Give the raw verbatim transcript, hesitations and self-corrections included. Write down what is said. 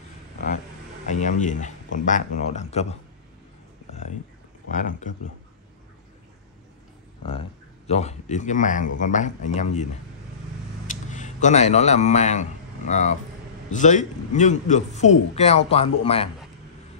Đấy, anh em nhìn này, con bát của nó đẳng cấp không? Đấy, quá đẳng cấp rồi. Đấy. Rồi đến cái màng của con bát, anh em nhìn này. Con này nó là màng à, giấy nhưng được phủ keo toàn bộ màng.